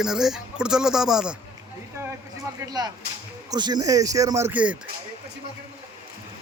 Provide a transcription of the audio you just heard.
रे, कुठं चाललो होता आबा आता? कृषी मार्केटला. कृषी नाही, शेअर मार्केट.